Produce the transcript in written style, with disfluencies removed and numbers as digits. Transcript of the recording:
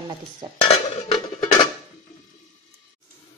السر.